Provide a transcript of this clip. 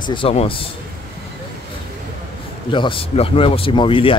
Así somos los nuevos inmobiliarios.